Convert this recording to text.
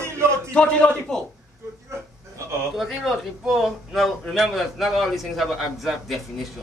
Toti loti po. Uh-oh. Toti loti po. Now remember that not all these things have an exact definition.